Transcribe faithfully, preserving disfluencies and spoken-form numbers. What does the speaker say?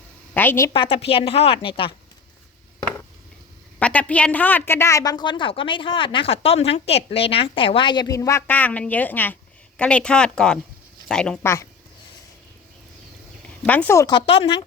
แล้วอันนี้ปลาตะเพียนทอดเนี่ยจ้ะ ปลาตะเพียนทอดก็ได้บางคนเขาก็ไม่ทอดนะเขาต้มทั้งเกล็ดเลยนะแต่ว่ายายพินว่าก้างมันเยอะไงก็เลยทอดก่อนใส่ลงไป บางสูตรเขาต้มทั้ง